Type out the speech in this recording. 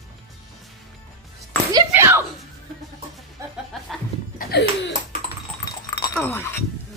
Voilà.